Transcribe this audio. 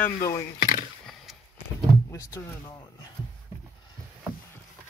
Handling. Let's turn it on.